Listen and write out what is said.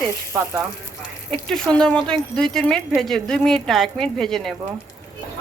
তেজপাতা। একটু সুন্দর মতো 2-3 মিনিট ভেজে, 2 মিনিট না 1 মিনিট ভেজে নেব।